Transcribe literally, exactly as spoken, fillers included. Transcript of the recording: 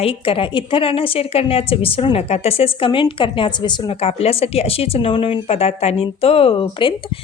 Like करा, इतरांना share करण्याचं विसरू नका, तसेच कमेंट करण्यास विसरू नका. आपल्यासाठी अशीच नवनवीन पदार्थ आणि तोपर्यंत.